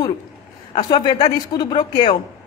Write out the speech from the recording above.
A sua verdade é escudo broquel.